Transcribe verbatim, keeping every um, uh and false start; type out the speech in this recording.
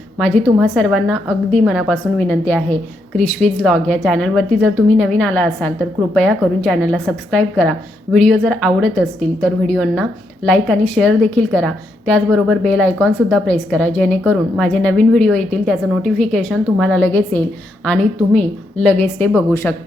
माझी तुम्हा सर्वांना अगदी मनापासून विनंती आहे, क्रिशवीज व्लॉग या चॅनलवरती जर तुम्ही नवीन आला असाल तर कृपया करून चॅनलला सबस्क्राईब करा. व्हिडिओ जर आवडत असतील तर व्हिडिओंना लाईक आणि शेअर देखील करा. त्याचबरोबर बेल आयकॉनसुद्धा प्रेस करा, जेणेकरून माझे नवीन व्हिडिओ येतील त्याचं नोटिफिकेशन तुम्हाला लगेच येईल आणि तुम्ही लगेच ते बघू शकता.